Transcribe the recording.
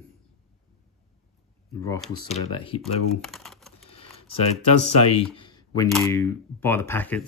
The rifle's sort of at that hip level. So it does say when you buy the packet